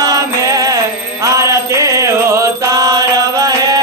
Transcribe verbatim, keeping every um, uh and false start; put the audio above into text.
में आरती उतारब।